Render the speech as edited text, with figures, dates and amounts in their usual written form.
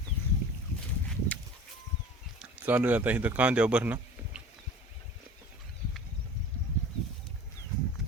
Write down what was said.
चालू आहे आता इथं कांद्यावर भरणं.